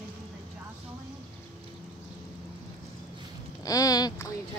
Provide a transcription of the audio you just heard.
Mm.